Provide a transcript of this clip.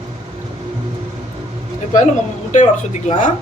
இப்போ நம்ம முட்டையை உடச்சி ஊற்றிக்கலாம்.